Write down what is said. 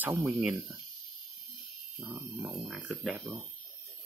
60.000. Đó, mẫu mã cực đẹp luôn.